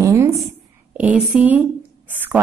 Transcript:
Means AC square.